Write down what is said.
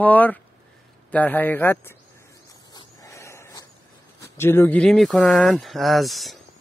در حقیقت جلوگیری می‌کنن از.